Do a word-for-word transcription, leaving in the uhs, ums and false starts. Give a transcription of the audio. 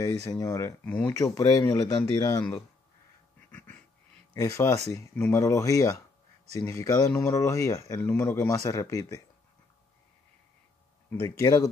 Ahí, señores. Muchos premios le están tirando. Es fácil. Numerología. Significado de numerología. El número que más se repite. Donde quiera que